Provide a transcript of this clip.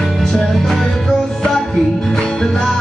Чи то є козаки.